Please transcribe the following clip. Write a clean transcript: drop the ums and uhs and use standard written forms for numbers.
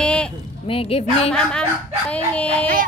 Me, give me. Am, am, am. Pahingi.